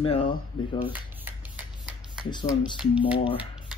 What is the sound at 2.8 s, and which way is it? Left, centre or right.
Speech, centre.